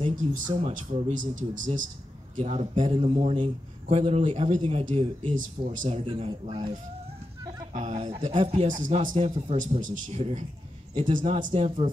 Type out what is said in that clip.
Thank you so much for a reason to exist, get out of bed in the morning. Quite literally everything I do is for Saturday Night Live. The FPS does not stand for first-person shooter. It does not stand for